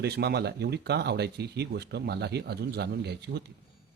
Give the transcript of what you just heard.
सुरेश मामाला एवढी का आवडायची ही गोष्ट मलाही अजून जाणून घ्यायची होती.